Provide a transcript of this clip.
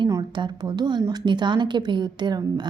ನೋಡ್ತಾ ಇರ್ಬೋದು, ಆಲ್ಮೋಸ್ಟ್ ನಿಧಾನಕ್ಕೆ ಬೇಯುತ್ತೆ.